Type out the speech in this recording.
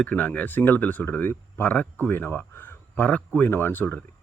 இதுக்கு நாங்கள் சிங்களத்தில் சொல்கிறது பறக்கு வேணவா, பறக்கு வேணவான்னு சொல்கிறது.